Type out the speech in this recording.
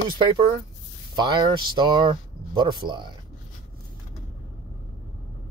Newspaper, Firestar Butterfly.